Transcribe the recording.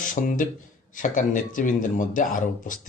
সন্দ্বীপ শাখার নেতৃবৃন্দের মধ্যে আরও উপস্থিত।